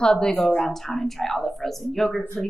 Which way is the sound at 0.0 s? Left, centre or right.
Centre.